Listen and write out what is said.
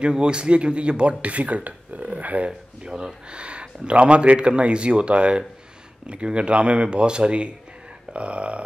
क्योंकि वो इसलिए क्योंकि ये बहुत डिफ़िकल्ट है genre. Drama create करना इजी होता है क्योंकि ड्रामे में बहुत सारी।